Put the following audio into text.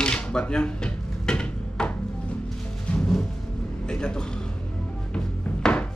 Obatnya. Jatuh.